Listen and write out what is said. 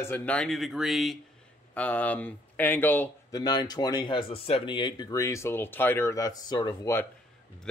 Has a 90-degree angle. The 920 has a 78 degrees, a little tighter. That's sort of what